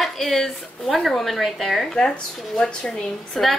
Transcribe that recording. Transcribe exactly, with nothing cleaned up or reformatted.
That is Wonder Woman right there. That's what's her name. So that's